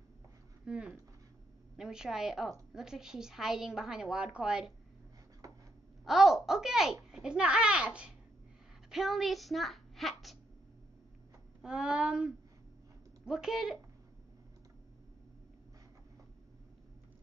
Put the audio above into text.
Let me try it. Oh, looks like she's hiding behind a wild card. Oh, okay. It's not hat. Apparently it's not hat. What could...